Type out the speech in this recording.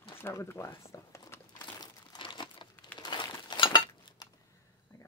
Let's start with the glass stuff. I got